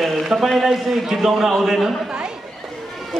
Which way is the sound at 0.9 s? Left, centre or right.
Centre.